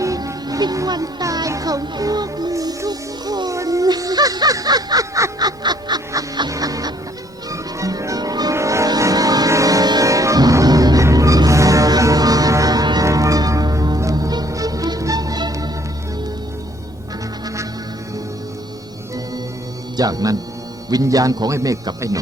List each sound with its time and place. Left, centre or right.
0.0 s music: right
3.5 s music: right
6.5 s music: right
8.5 s music: right
13.1 s music: right
20.0 s speech: right